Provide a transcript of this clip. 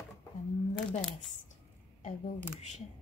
And the best evolution.